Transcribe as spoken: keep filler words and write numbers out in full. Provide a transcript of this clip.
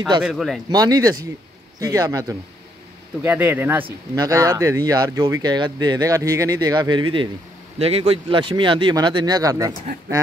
हाँ, बिल्कुल है। मानी दसी की क्या मैं तेनू? तू क्या दे देना सी। मैं कहा यार दे दी यार, जो भी कहेगा दे देगा, ठीक है, नहीं देगा फिर भी दे दी, लेकिन कोई लक्ष्मी आंदी मना ते नहीं करदा।